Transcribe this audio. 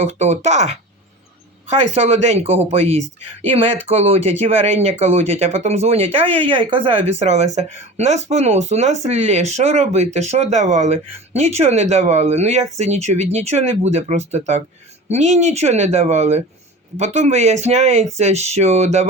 Хто? Та! Хай солоденького поїсть. І мед колотять, і варення колотять, а потім дзвонять: ай-яй-яй, коза обісралася. У нас понос, у нас лє, що робити, що давали? Нічого не давали. Ну як це нічого? Від нічого не буде просто так. Ні, нічого не давали. Потім виясняється, що давали.